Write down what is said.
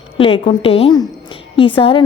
లేకుంటే ఈసారి.